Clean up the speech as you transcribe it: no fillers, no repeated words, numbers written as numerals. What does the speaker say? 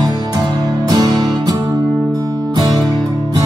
(no speech)